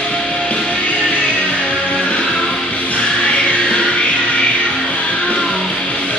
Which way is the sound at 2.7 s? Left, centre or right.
Left.